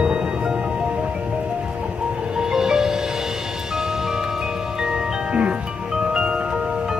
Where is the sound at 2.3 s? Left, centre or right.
Centre.